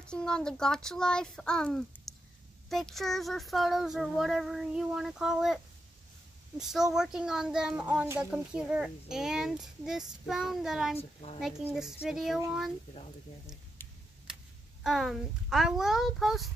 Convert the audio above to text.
Working on the Gacha Life pictures or photos or whatever you want to call it. I'm still working on them on the computer and this phone that I'm making this video on. I will post.